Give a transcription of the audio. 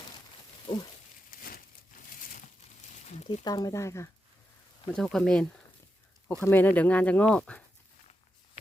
โอ้ย หาที่ตั้งไม่ได้ค่ะ มันจะหกเขมร หกเขมรแล้วเดี๋ยวงานจะงอก